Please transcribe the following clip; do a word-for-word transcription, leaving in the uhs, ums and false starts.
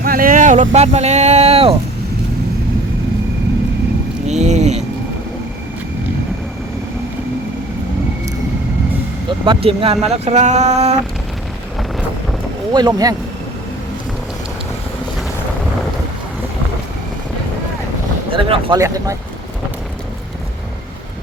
มาแล้วรถบัสมาแล้ว นี่ รถบัสทีมงานมาแล้วครับ โอ้ยลมแห้ง เดี๋ยวเราพี่น้องขอเรียกได้ไหม